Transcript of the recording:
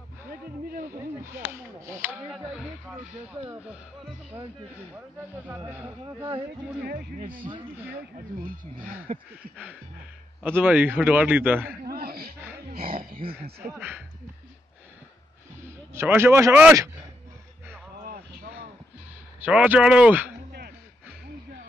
Atsüba yi photo arli ta. Shabash, shabash, shabash. Shabash, chalo.